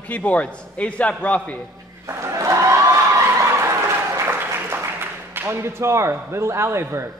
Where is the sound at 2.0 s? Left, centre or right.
Right.